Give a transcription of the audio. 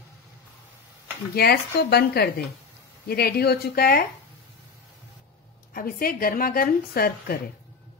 Gas को बंद कर दे। ये रेडी हो चुका है। अब इसे गर्मा गर्म सर्व करें।